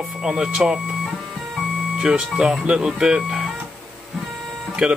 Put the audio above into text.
On the top, just that little bit. Get a